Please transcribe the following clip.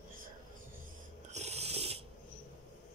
(no speech)